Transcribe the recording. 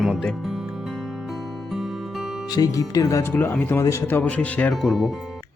মধ্যে। সেই গিফটের গাছগুলো আমি তোমাদের সাথে অবশ্যই শেয়ার করব।